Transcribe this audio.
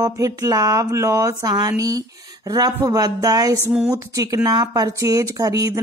Profit लाभ, loss हानि, rough भद्दा, स्मूथ चिकना, परचेज खरीदना।